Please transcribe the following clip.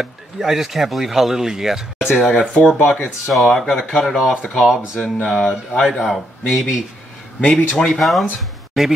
I just can't believe how little you get. That's it. I got 4 buckets, so I've got to cut it off the cobs, and I don't know, maybe 20 pounds. Maybe.